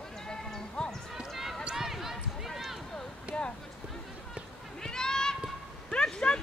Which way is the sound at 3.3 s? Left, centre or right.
Right.